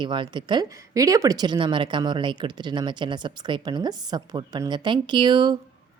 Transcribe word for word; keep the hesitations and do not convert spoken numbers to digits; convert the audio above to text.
வாழ்த்துக்கள். வீடியோ பிடிச்சிருந்தா மறக்காமல் ஒரு லைக் கொடுத்துட்டு நம்ம சேனலை சப்ஸ்கிரைப் பண்ணுங்கள், சப்போர்ட் பண்ணுங்கள். Thank you.